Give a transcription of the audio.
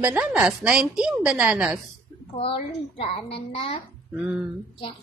Bananas. 19 bananas. Four banana.